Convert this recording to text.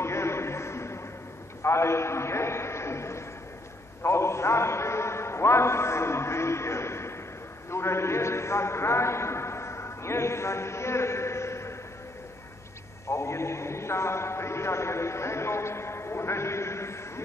Ziemskim, ale i wiecznym, to znaczy własnym życiem, które nie zna granic, nie zna śmierci. Obietnica życia wiecznego urzeczywistniła.